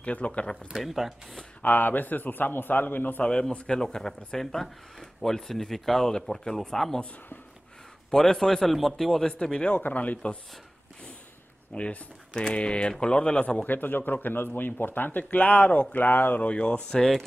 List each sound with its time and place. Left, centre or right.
0.0 s speech: left
0.7 s speech: centre
1.6 s a man's voice: left
3.3 s speech: left
8.1 s speech: centre
9.3 s speech: left
9.8 s speech: left
11.7 s speech: left
13.7 s a man's voice: left
16.4 s speech: left